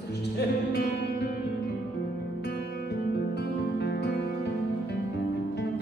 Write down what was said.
Stellen.